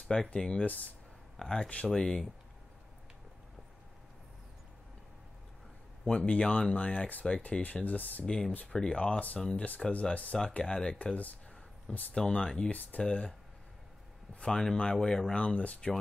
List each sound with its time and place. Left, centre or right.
0.0 s speech: centre
1.3 s speech: centre
6.1 s speech: left
8.3 s speech: centre
8.9 s speech: left
11.0 s speech: left
11.9 s speech: centre
14.4 s speech: centre
15.3 s speech: left